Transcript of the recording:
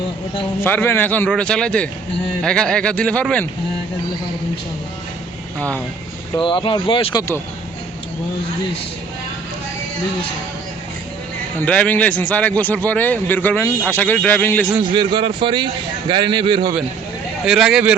ওটা পারবেন এখন রোডে চালাইতে? হ্যাঁ। একা একা দিলে পারবেন? হ্যাঁ, একা দিলে পারবো ইনশাল্লাহ। হ্যাঁ, তো আপনার বয়স কত? বয়স 20 বছর। ড্রাইভিং লাইসেন্স আর এক বছর পরে বের করবেন আশা করি। ড্রাইভিং লাইসেন্স বের করার পরেই গাড়ি নিয়ে বের হবেন, এর আগে বের।